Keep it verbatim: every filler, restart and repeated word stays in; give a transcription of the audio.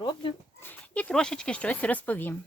Роблю і трошечки щось розповім.